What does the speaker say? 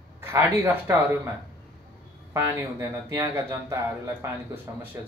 खाडी राष्ट्रहरूमा पानी हुँदैन, त्यहाँका जनताहरूलाई पानीको समस्या।